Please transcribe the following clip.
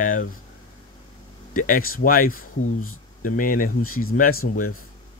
Have the ex-wife who's the man and who she's messing with.